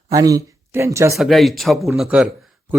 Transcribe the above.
आणि त्यांच्या सगळ्या इच्छा पूर्ण कर.